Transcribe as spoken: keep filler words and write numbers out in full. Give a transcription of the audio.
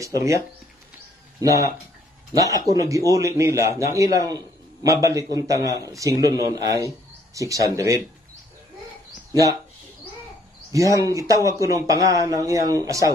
Istorya na na ako nagiuli nila nga ang ilang mabalik unta nga singlonon ay six hundred. Nga dihang gitawag ko ng pangalan ng iyang asawa.